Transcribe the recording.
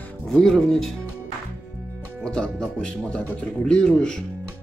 Выровнять. Вот так, допустим, вот так вот регулируешь.